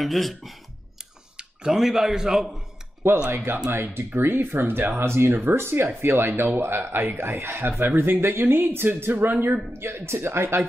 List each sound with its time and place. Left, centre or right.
0.0 s speech: centre
1.3 s a sound: centre
1.8 s a man's voice: centre
3.3 s speech: right
5.0 s speech: right
7.8 s speech: right
9.7 s speech: right